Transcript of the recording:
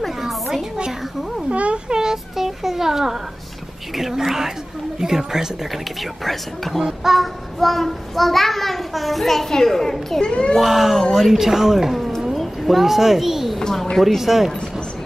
At home. I'm gonna stay for the You get a prize. You get a present. They're gonna give you a present. Come on. Well, that one's gonna say her too. Wow, what do you tell her? What do you say? What do you say?